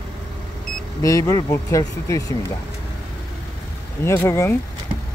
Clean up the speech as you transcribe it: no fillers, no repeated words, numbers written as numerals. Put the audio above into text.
매입을 못할 수도 있습니다. 이 녀석은